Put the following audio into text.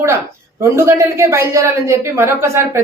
కూడా 2 గంటలకే బయలుదేరాలని చెప్పి మరొకసారి.